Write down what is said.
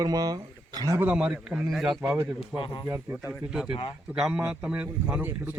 માં ઘણા બધા મારી કંપનીની જાત વાવે છે, વિશ્વાસ 11 33 77. તો ગામમાં તમે માનો ખેડૂતો.